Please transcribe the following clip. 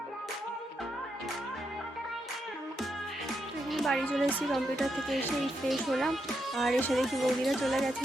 তো এখানে বাড়ি চলে এসেছি, কম্পিউটার থেকে এসে এই ফ্রেশ হলাম। আর এসে দেখি বৌদিরা চলে গেছে।